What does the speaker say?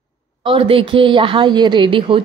और देखिए यहाँ ये रेडी हो।